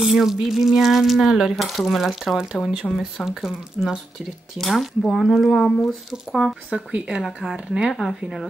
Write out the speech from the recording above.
Il mio bibimmyeon l'ho rifatto come l'altra volta, quindi ci ho messo anche una sottilettina. Buono, lo amo questo qua. Questa qui è la carne, alla fine l'ho